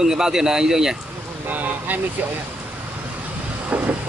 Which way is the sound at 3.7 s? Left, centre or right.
Right.